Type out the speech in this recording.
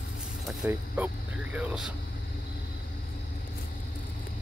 Like they, oh, there he goes.